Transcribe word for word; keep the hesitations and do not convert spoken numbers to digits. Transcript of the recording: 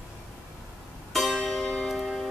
(no speech)